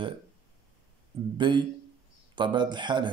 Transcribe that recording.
B بطبيعة الحال.